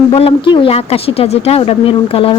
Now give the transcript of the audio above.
বললাম কি ওই আকাশিটা যেটা ওটা মেরুন কালার।